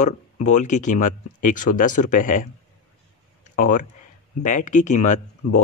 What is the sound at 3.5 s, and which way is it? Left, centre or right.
Speech, left.